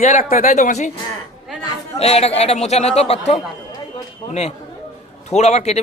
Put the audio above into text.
রাখতে হয় তাই তো মাসি? এই একটা মোচা নে তো পার্থ, নে। থোড় আবার কেটে।